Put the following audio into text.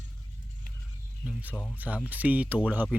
หนึ่ง สอง สาม สี่ตัวแล้วครับพี่